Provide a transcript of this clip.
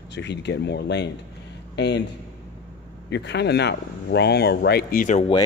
so he'd get more land. And you're kind of not wrong or right either way.